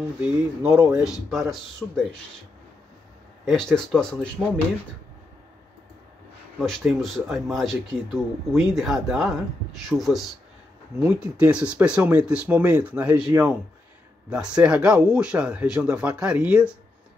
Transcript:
De noroeste para sudeste. Esta é a situação neste momento. Nós temos a imagem aqui do WindRadar, né? Chuvas muito intensas, especialmente nesse momento, na região da Serra Gaúcha, região da Vacarias.